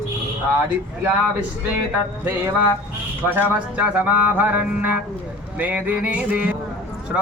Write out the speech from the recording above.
Aditya విశ్వే తద్దేవ వశవశ్చ సమాభరన్ మేదినీ.